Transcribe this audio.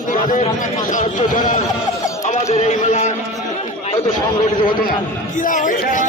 যাদের সাহায্য ছাড়া আমাদের এই মেলা হয়তো সংগঠিত হতো না। এছাড়া।